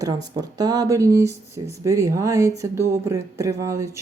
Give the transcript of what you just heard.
Транспортабельність, зберігається добре тривалий.